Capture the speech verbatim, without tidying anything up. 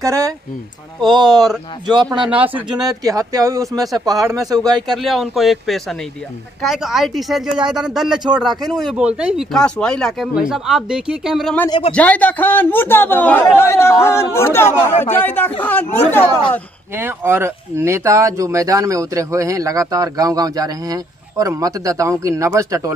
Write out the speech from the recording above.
करे और जो अपना नासिर जुनैद की हत्या हुई उसमें से पहाड़ में से उगाई कर लिया, उनको एक पैसा नहीं दिया। काय को I T cell जो जायदा ने दल छोड़ रखे ना, वो ये बोलते हैं विकास हुआ इलाके में। भाई साहब आप देखिए कैमरामैन एक बार, जायदा खान मुर्दाबाद, जायदा खान मुर्दाबाद, जायदा खान मुर्दाबाद। हैं और नेता जो मैदान में उतरे हुए हैं लगातार गांव-गांव जा रहे हैं और मतदाताओं की नब्ज टटोल।